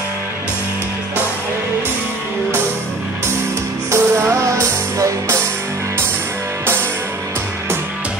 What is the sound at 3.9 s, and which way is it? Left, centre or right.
Music, right.